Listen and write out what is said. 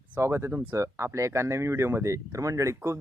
स्वागत आहे तुमचं आपल्या एका नवीन व्हिडिओमध्ये. तर मंडळी, खूप